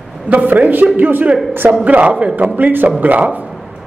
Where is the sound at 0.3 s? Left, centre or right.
Right.